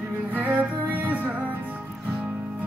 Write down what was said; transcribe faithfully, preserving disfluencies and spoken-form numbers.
Even had the reasons.